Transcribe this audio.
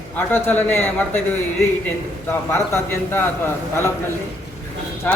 Auto ಚಾಲನೆ ಮಾಡ್ತಾಯಿದ್ದೀವಿ ಇಡೀ ಭಾರತಾದ್ಯಂತ ಅಥವಾ ತಾಲೂಕಿನಲ್ಲಿ.